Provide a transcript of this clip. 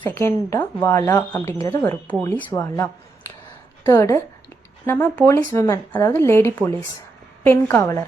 செகண்டாக வாலா அப்படிங்கிறது வரும், போலீஸ் வாலா. தேர்டு நம்ம போலீஸ் விமன், அதாவது லேடி போலீஸ், பெண் காவலர்.